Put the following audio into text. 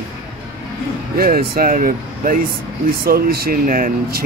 Yeah, it's not a base resolution and.